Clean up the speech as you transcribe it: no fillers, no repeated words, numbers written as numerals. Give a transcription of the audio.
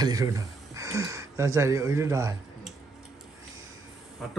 Liruna. Sa ri oi lu da.